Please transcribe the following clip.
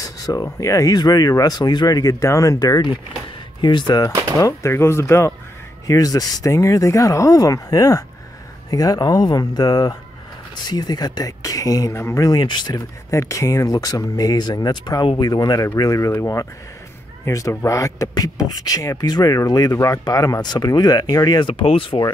So yeah, he's ready to wrestle. He's ready to get down and dirty. Here's the, oh, there goes the belt. Here's the Stinger. They got all of them. Yeah, they got all of them. Let's see if they got that Kane. I'm really interested in that Kane. It looks amazing. That's probably the one that I really, really want. Here's the Rock, the People's Champ. He's ready to lay the rock bottom on somebody. Look at that. He already has the pose for it.